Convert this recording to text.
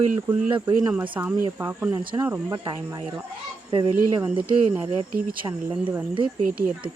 கோயிலுக்குள்ளே போய் நம்ம சாமியை பார்க்கணும்னு நினச்சோன்னா ரொம்ப டைம் ஆயிரும். இப்போ வெளியில் வந்துட்டு நிறையா டிவி சேனல்லேருந்து வந்து பேட்டி எடுத்து.